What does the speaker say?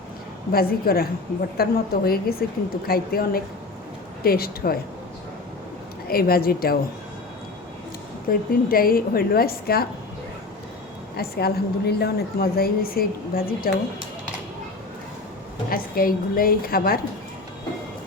ভাজি করা ভর্তার মতো হয়ে গেছে, কিন্তু খাইতে অনেক টেস্ট হয় এই ভাজিটাও। তো এই তিনটাই হইলো আজকে। আজকে আলহামদুলিল্লাহ অনেক মজাই হয়েছে এই ভাজিটাও। আজকে এইগুলাই খাবার।